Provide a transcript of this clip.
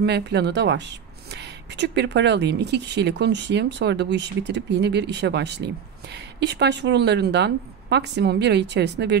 Planı da var. Küçük bir para alayım, iki kişiyle konuşayım, sonra da bu işi bitirip yeni bir işe başlayayım. İş başvurularından maksimum bir ay içerisinde bir